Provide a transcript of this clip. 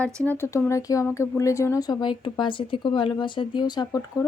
পারছি না। তো তোমরা কেউ আমাকে ভুলে যেও না, সবাই একটু পাশে থেকো, ভালোবাসা দিও, সাপোর্ট করো।